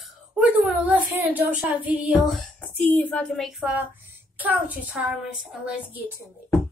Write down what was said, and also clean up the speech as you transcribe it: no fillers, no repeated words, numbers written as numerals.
We're doing a left-hand jump shot video. See if I can make five. Count your timers and let's get to it.